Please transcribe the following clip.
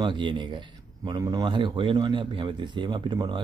කියන එක. මොන මොනවා හරි හොයනවනේ අපි හැමතිස්සෙම අපිට මොනවා.